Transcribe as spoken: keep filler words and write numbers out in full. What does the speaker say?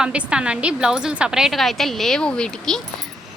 పంపిస్తానండి. బ్లౌజులు సపరేట్గా అయితే లేవు వీటికి.